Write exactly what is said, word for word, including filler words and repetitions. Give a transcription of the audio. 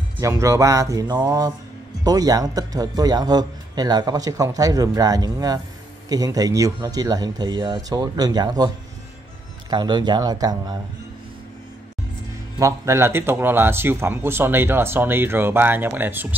Dòng R ba thì nó tối giản, tích hợp tối giản hơn, nên là các bác sẽ không thấy rườm rà những cái hiển thị nhiều, nó chỉ là hiển thị số đơn giản thôi. Càng đơn giản là càng. Vâng, đây là tiếp tục đó là siêu phẩm của Sony, đó là Sony R ba nha, bác đẹp xuất.